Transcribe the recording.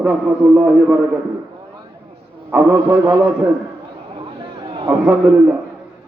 রহমতুল্লাহ বারাকাতুহু। আপনারা সবাই ভালো আছেন? আলহামদুলিল্লাহ।